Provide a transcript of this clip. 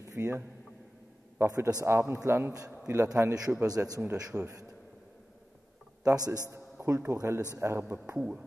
Reliquie war für das Abendland die lateinische Übersetzung der Schrift. Das ist kulturelles Erbe pur.